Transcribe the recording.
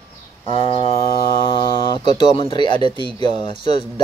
Ketua Menteri ada tiga. So.